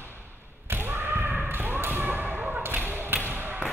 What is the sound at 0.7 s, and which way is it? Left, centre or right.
Thump, right.